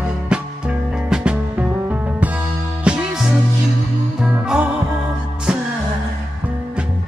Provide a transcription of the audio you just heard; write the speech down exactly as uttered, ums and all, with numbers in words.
Dreams of you all the time.